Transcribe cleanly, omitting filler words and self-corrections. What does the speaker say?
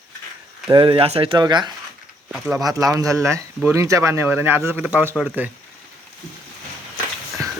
तर या साईडचा बघा, आपला भात लावून झालेला आहे बोरिंगच्या पाण्यावर आणि आजच फक्त पाऊस पडतोय.